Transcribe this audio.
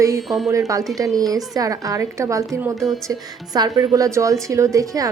এই কম্বলের বালতিটা নিয়ে এসেছে। আর আরেকটা বালতির মধ্যে হচ্ছে সার্ফের গোলা জল ছিল দেখে।